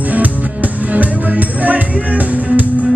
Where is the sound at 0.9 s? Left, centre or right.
Right.